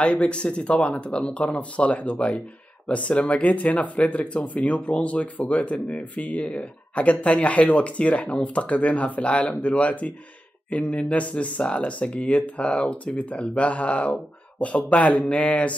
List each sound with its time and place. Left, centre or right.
0.0 s speech: left